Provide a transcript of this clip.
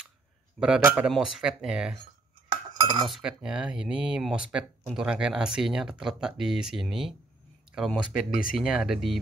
berada pada MOSFET-nya ya. Pada MOSFET-nya, ini MOSFET untuk rangkaian AC-nya terletak di sini. Kalau MOSFET DC-nya ada di